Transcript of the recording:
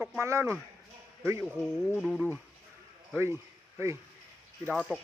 ตกมันแล้วนู่น เฮ้ยโอ้โหดูดู เฮ้ยเฮ้ย พี่ดาวตก